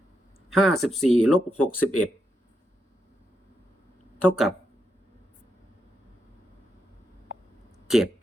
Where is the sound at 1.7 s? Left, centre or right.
Left.